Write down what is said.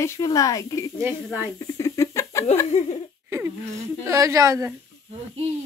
Deixa o like. Deixa o like. Ô, Josa.